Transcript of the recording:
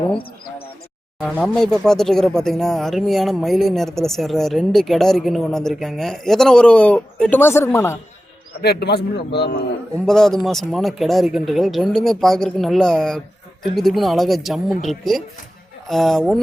நம்ம இப்போ பார்த்துட்டு இருக்கிற பார்த்தீங்கன்னா அருமையான மயிலை நேரத்தில் சேர்ற ரெண்டு கெடாரி கன்று கொண்டாந்துருக்காங்க. எத்தனை ஒரு 8 மாதம் இருக்குமாண்ணா? அப்படியே 8 மாதம் முடிஞ்சு 9ஆம் மாதம். 9வது மாதமான கெடாரி கன்றுகள் ரெண்டுமே பார்க்குறதுக்கு நல்லா திப்பு திப்புன்னு அழகாக ஜம்முன்னு இருக்குது. ஒன்று.